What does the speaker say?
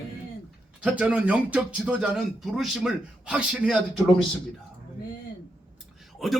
첫째는 영적 지도자는 부르심을 확신해야 될 줄로 믿습니다. 아멘.